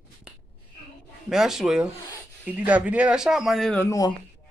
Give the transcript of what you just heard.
May I show you? You did a video that shop man, you don't know.